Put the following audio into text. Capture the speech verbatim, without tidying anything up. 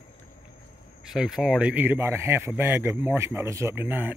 So far, they've eaten about a half a bag of marshmallows up tonight.